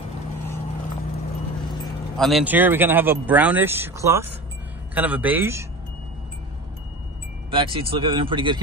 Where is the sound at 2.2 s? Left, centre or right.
Centre.